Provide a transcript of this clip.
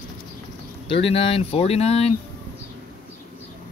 39, 49.